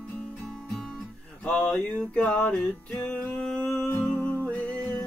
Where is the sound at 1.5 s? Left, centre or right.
Centre.